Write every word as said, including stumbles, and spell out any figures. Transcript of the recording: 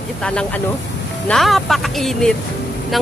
Kita ng ano, napakainit.